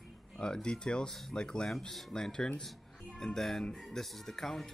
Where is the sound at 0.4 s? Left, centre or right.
Centre.